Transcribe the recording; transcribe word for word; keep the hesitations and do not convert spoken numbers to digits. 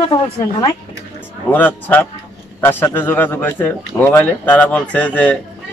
কথা বলছিলেন থানায়? মুরাদ সাহেব, তার সাথে যোগাযোগ হয়েছে মোবাইলে। তারা বলছে যে।